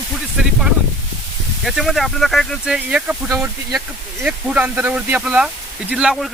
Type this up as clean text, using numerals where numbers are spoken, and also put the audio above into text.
फुटी सरी पाडून याच्यामध्ये आपल्याला काय करायचं आहे, एका फुटावरती एक एक फूट अंतरावरती आपल्याला याची लागवड.